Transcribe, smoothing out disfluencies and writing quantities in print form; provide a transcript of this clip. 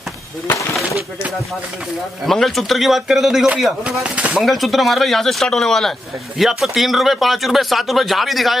मंगलसूत्र की बात करें तो देखो भैया, मंगलसूत्र हमारे पास यहाँ से स्टार्ट होने वाला है। ये आपको 3 रुपए, 5 रुपए, 7 रुपए जहाँ भी दिखाया।